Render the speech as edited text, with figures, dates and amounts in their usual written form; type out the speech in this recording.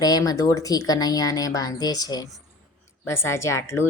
પ્રેમ દોરથી કનૈયાને બાંધે છે. બસ આજે આટલું.